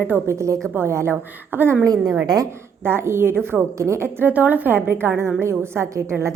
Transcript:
ടോപ്പിക്കിലേക്ക് പോയാലോ. അപ്പോൾ നമ്മൾ ഇന്നിവിടെ ഈ ഒരു ഫ്രോക്കിന് എത്രത്തോളം ഫാബ്രിക്കാണ് നമ്മൾ യൂസ് ആക്കിയിട്ടുള്ളത്.